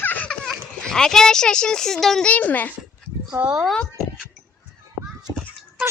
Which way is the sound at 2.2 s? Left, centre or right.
Left.